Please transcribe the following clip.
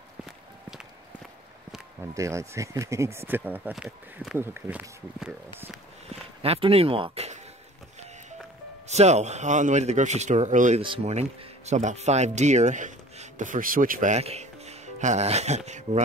On daylight savings time. Look at those sweet girls. Afternoon walk. So, on the way to the grocery store early this morning, saw about 5 deer, the first switchback,